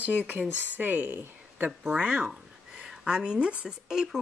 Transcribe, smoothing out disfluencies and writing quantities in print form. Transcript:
As you can see, the brown. I mean, this is April.